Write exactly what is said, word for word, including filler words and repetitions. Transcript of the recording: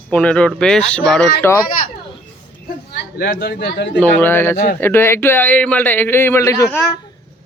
পনেরোর বেশ, বারোর টপ, নোংরা হয়ে গেছে। একটু একটু এই মালটা, এই মালটা একটু।